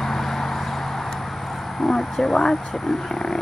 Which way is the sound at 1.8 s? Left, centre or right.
Centre.